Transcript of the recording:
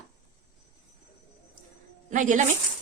நான் இது எல்லாமே.